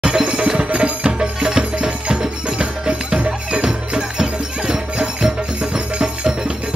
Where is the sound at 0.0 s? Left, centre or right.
Right.